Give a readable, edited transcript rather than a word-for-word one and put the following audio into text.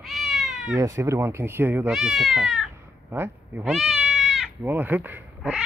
Yes, everyone can hear you that you said hi. Right? You want a hug?